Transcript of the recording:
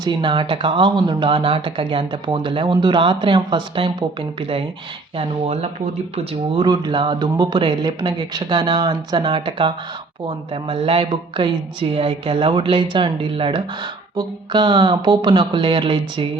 ನಾಟಕ ಆವೊಂದುಂಡು. ಆ ನಾಟಕಗ್ ಯಾನ್ ಪೋವೊಂದುಲ್ಲೆ. ಉಂದು ರಾತ್ರೆ ಯಾನ್ ಫಸ್ಟ್ ಟೈಮ್ ಪೋಪಿನ ಪಿದಯಿ. ಯಾನ್ ಓಲ್ಲ ಪೋದಿಪ್ಪುಜಿ ಊರುಡ್ಲ. ದುಂಬು ಪೂರ ಎಲ್ಯ ಇಪ್ಪುನಗ ಯಕ್ಷಗಾನ ಅಂಚ ನಾಟಕ ಪೋವೊಂತೆ. ಮಲ್ಲೆ ಆಯಿ ಬೊಕ್ಕ ಇಜ್ಜಿ, ಐಕ್ ಅಲೌಡ್ಲ ಇಜ್ಜಾಂಡ್ ಇಲ್ಲಡ್. ಬೊಕ್ಕ ಪೋಪುನಕುಲು ಏರ್ಲ ಇಜ್ಜಿ.